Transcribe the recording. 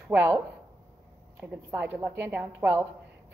12. You can slide your left hand down, 12.